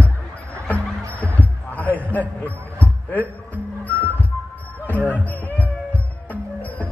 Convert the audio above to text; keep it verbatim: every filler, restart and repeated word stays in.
ไป เอ๊ะ เออ